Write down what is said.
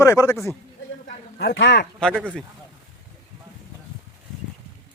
পরে পরে দেখতেছি। আর থাক। থাক, দেখতেছি।